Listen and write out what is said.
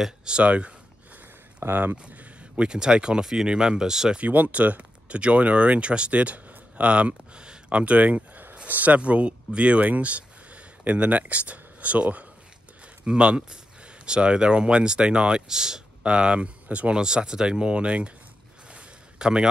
So we can take on a few new members. So if you want to join or are interested, I'm doing several viewings in the next sort of month. So they're on Wednesday nights. There's one on Saturday morning coming up.